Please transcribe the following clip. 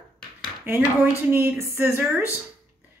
And you're going to need scissors.